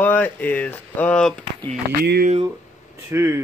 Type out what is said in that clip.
What is up, YouTube?